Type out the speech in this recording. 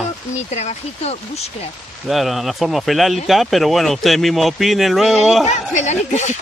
Mi trabajito bushcraft. Claro, la forma felálica, pero bueno, ustedes mismos opinen luego. Felálica.